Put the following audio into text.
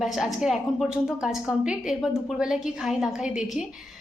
ব্যাস, আজকের এখন পর্যন্ত কাজ কমপ্লিট। এরপর দুপুরবেলায় কি খাই না খাই দেখি।